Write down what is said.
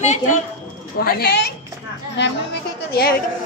我还没。